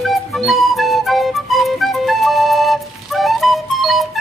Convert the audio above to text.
Banyak.